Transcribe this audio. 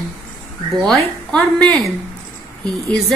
Boy or man? He is